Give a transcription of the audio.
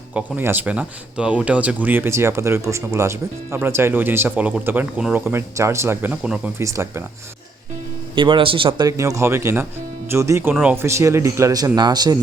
কখনোই আসবে না। তো ওইটা হচ্ছে ঘুরিয়ে পেঁচিয়ে আপনাদের ওই প্রশ্নগুলো আসবে। আপনারা চাইলে ওই জিনিসটা ফলো করতে পারেন, কোনো রকমের চার্জ লাগবে না, কোনো রকমের ফিস লাগবে না। এবার আসি 7 তারিখ নিয়োগ হবে কিনা। যদি কোনো অফিসিয়ালি ডিক্লারেশন না আসে।